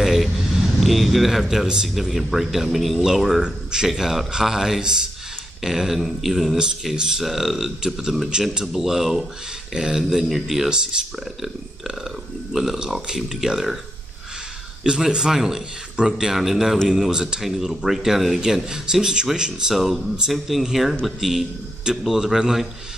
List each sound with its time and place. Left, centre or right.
0.0 s a sound: centre
1.4 s speech: centre
12.5 s speech: centre
14.8 s speech: centre